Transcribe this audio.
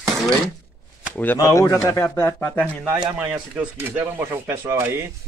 Oi? Hoje é pra Não, hoje até pra terminar e amanhã, se Deus quiser, vamos mostrar pro pessoal aí.